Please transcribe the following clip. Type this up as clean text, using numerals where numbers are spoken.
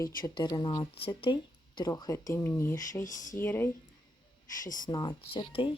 14, трохи темніший сірий, 16.